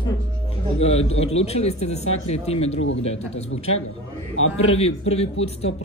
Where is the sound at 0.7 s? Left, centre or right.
Left.